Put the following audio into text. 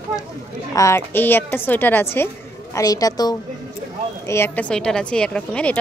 আর এই একটা সোয়েটার আছে, আর এটা তো এই একটা সোয়েটার আছে এক রকমের, এটা।